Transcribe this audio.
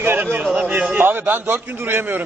Göremiyor adam evde. Abi ben 4 gündür uyuyamıyorum.